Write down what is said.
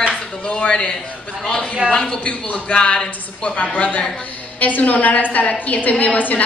Presence of the Lord and with all of you wonderful people of God and to support my brother. Es un honor estar aquí, estoy muy emocionada.